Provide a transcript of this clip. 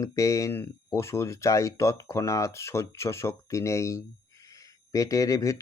Pen, ওষুধ চাই তৎক্ষণাৎ, সহ্য শক্তি নেই। পেটের।